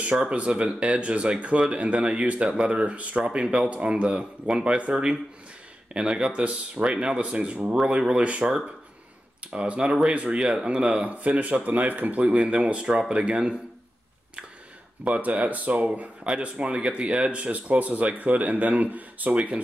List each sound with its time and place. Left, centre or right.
0.1 s speech: right
15.0 s speech: right